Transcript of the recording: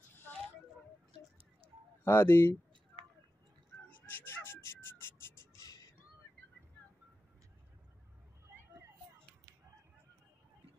Hadi.